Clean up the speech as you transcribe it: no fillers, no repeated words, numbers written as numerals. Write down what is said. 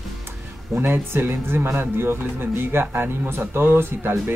Una excelente semana, Dios les bendiga, ánimos a todos y tal vez